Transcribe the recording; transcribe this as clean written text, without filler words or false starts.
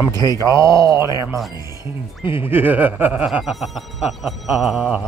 I'm gonna take all their money.